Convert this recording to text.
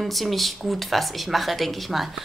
Ziemlich gut, was ich mache, denke ich mal.